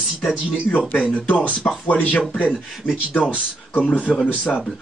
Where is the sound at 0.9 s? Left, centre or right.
Left.